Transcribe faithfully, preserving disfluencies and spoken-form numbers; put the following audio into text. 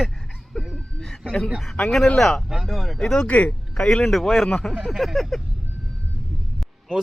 അങ്ങനല്ല, ഇതൊക്കെ കയ്യിലുണ്ട്, പോയിരുന്നോ.